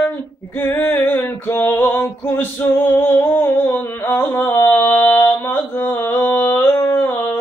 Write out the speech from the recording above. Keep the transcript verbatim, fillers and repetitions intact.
gül kokusun alamadım.